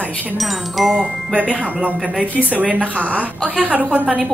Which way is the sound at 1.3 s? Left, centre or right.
Right.